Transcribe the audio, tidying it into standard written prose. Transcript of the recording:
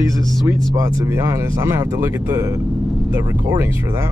Sweet spot, to be honest. I'm gonna have to look at the recordings for that.